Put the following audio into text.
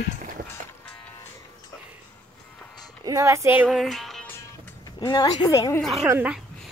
No va a ser una ronda.